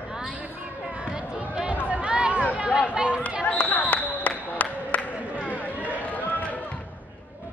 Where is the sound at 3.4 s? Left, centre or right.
Left.